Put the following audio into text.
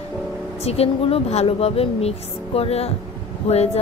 চিকেনগুলো ভালোভাবে মিক্স করা হয়ে।